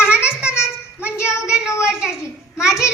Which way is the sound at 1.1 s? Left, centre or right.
Left.